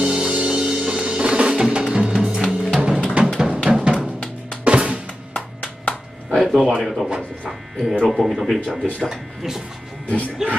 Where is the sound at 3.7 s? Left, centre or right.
Right.